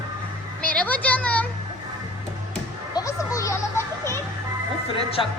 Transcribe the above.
Merhaba canım. Babası, bu yanındaki kim? Bu Fred Çak.